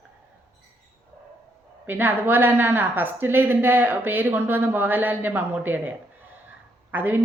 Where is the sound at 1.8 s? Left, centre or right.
Right.